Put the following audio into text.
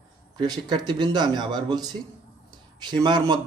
প্রিয় শিক্ষার্থীবৃন্দ, আমি আবার বলছি, সীমার মধ্যে।